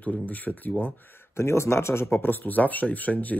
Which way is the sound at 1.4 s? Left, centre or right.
Left.